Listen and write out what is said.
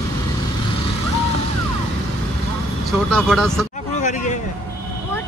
छोटा बड़ा सब।